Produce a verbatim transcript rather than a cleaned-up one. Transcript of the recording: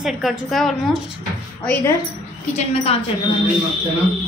Set कर चुका है ऑलमोस्ट, और इधर किचन में काम चल रहा है मम्मी।